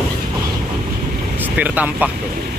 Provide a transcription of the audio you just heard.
Setir tampah tuh.